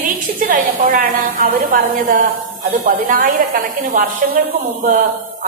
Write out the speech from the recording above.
നിരീക്ഷിച്ചു കഴിഞ്ഞപ്പോഴാണ് അവര് പറഞ്ഞത് അത് പതിനായിരക്കണക്കിന് വർഷങ്ങൾക്ക് മുമ്പ്.